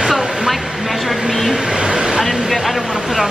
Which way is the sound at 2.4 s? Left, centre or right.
Centre.